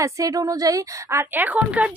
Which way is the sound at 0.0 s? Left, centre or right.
Right.